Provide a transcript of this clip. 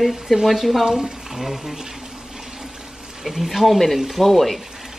To want you home? Mm-hmm. And he's home and employed.